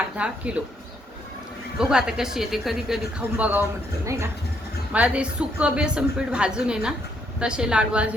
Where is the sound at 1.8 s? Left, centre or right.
Centre.